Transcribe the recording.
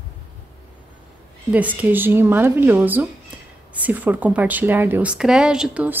Desse queijinho maravilhoso. Se for compartilhar, dê os créditos.